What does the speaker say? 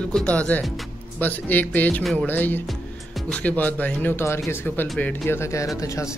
बिल्कुल ताज़ा है, बस एक पेज में उड़ा है ये। उसके बाद भाई ने उतार के इसके ऊपर लपेट दिया था, कह रहा था छत।